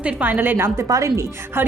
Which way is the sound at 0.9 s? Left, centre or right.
Right.